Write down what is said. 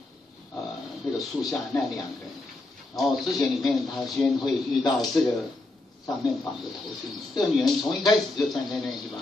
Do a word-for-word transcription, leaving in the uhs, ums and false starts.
呃，那个树下那两个人，然后之前里面他先会遇到这个上面绑着头巾，这个女人从一开始就站在那个地方。